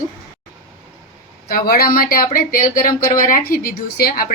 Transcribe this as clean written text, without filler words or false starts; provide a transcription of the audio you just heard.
તો આ વડા માટે આપણે તેલ ગરમ કરવા રાખી દીધું છે. આપણે.